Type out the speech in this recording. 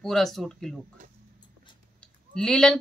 पूरा सूट की look. Linen.